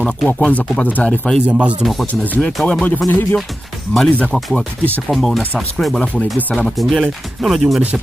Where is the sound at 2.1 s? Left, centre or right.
Left.